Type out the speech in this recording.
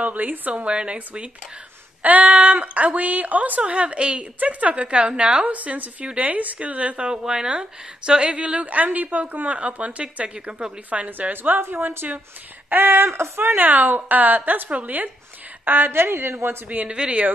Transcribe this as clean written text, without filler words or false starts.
Probably somewhere next week. We also have a TikTok account now since a few days, because I thought why not. So if you look MD Pokemon up on TikTok, you can probably find us there as well if you want to. For now, that's probably it. Danny didn't want to be in the video.